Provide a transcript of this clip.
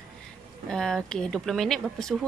Okey, 20 minit berapa suhu?